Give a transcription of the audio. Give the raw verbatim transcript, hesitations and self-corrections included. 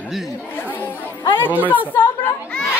Allez, tous ensemble.